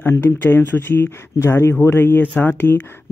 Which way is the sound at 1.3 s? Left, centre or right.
Left.